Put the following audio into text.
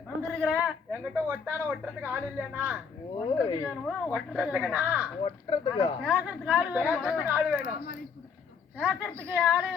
வந்திருக்கிற. என்கிட்ட ஒட்டான ஒட்டுறதுக்கு ஆள் இல்லைண்ணா. ஒட்டுறதுக்கு வேணுமா? ஒட்டுறதுக்குண்ணா. ஒட்டுறதுக்கா? பேசுறதுக்கு ஆள் வேணுமா? பேசுறதுக்கு ஆள் வேணும். பேசுறதுக்கு ஆளு.